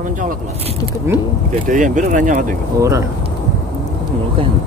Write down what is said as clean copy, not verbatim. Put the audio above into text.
Mencolot, Mas. Gede-gede. Jadi ember ora nyolot iki. Ora. Oke.